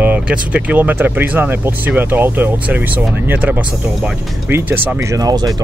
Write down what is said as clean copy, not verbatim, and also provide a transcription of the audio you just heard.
Keď sú tie kilometre priznané, poctivé a to auto je odservisované, netreba sa toho báť. Vidíte sami, že naozaj to